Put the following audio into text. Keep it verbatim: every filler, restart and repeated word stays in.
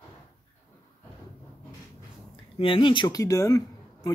Mivel nincs sok időm, hogy